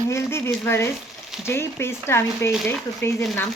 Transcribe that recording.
Healthy veg যেই পেজটা আমি পেয়ে যাই, তো পেজের নাম।